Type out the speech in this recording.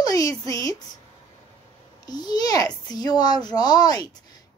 Is it? Yes, you are right.